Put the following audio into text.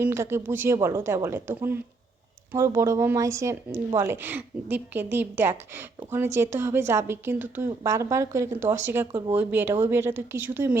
ইনকাকে বুঝিয়ে বলো, তাই বলে। তখন ওর বড়ো বৌমা এসে বলে দীপকে, দীপ দেখ ওখানে যেতে হবে যাবি, কিন্তু তুই বারবার করে কিন্তু অস্বীকার করবি ওই বিয়েটা তুই কিছুতেই।